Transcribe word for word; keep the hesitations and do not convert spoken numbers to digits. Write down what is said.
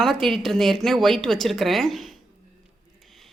நாளாக தேடிட்டு இருந்தேன். ஏற்கனவே ஒயிட் வச்சுருக்கிறேன்.